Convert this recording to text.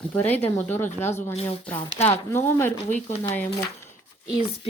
Перейдемо до розв'язування вправ. Так, номер виконаємо із.